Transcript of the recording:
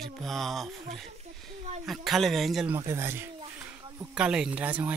बाफरे, आँखाले भ्याइन्जेल मकै बारी उकालो हिँडिरहेको छु।